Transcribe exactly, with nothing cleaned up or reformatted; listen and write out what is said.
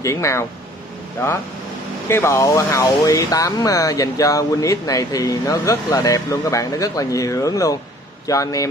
Chuyển màu. Đó. Cái bộ hậu i tám dành cho WinX này thì nó rất là đẹp luôn các bạn, nó rất là nhiều hiệu ứng luôn cho anh em.